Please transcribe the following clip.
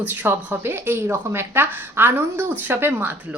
উৎসব হবে, এই রকম একটা আনন্দ উৎসবে মাতলো।